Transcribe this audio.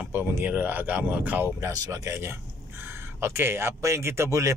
Tanpa mengira agama, kaum dan sebagainya. Okey, apa yang kita boleh